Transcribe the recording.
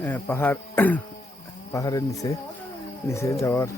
পাহাড়ের নিচে নিচে যাওয়ার।